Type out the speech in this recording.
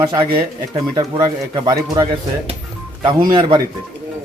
মাস আগে একটা মিটার পোড়া, একটা বাড়ি পোড়া গেছে তাহুমিয়ার বাড়িতে।